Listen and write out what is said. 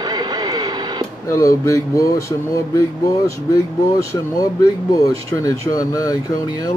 Hello, big boss, and more big boss, big boss, and more big boss. Trinitron 9, Coney.